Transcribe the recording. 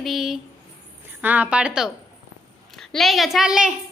ఇది పడతావు. లేగా చాలే.